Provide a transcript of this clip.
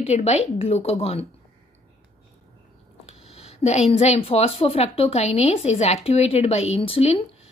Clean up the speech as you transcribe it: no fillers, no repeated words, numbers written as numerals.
By glucagon. The enzyme phosphofructokinase is activated by insulin.